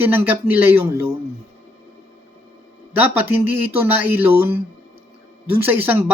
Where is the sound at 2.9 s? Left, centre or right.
Centre.